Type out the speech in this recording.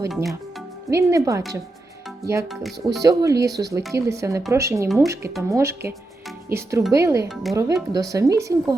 Дня. Він не бачив, як з усього лісу злетілися непрошені мушки та мошки і струбили боровик до самісінького.